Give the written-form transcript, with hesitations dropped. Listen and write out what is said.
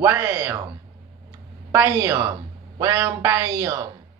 Wham! Bam! Wham! Bam!